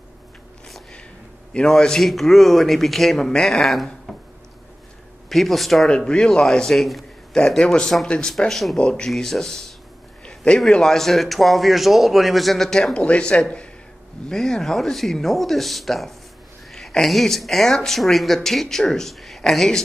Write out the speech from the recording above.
You know, as he grew and he became a man, people started realizing that there was something special about Jesus. They realized that at 12 years old when he was in the temple, they said, man, how does he know this stuff? And he's answering the teachers, and he's